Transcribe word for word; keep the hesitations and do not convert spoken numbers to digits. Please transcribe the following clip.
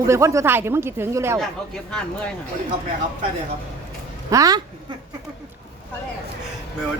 กูเป็นคนสุดท้ายที่มึงคิดถึงอยู่แล้ว ย่างเขาเก็บห่านเมื่อย สวัสดีครับแม่ครับแม่เดียครับ ฮะ แม่.